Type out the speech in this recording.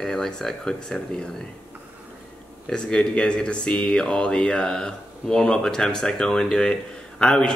Likes that quick 70 on there. It's good. You guys get to see all the warm-up attempts that go into it. I always